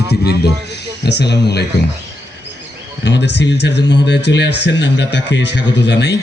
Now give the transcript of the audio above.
বৃন্দ, আসসালামু আলাইকুম। আমাদের সিভিল সার্জন মহোদয় চলে আসছেন, আমরা তাকে স্বাগত জানাই।